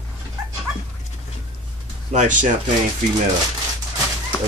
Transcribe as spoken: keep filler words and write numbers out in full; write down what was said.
Nice champagne female.